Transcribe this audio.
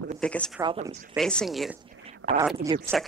The biggest problems facing youth. Second.